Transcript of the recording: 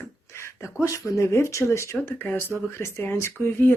Також вони вивчили, що таке основи християнської віри.